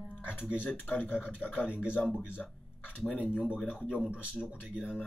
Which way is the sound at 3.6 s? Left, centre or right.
Left.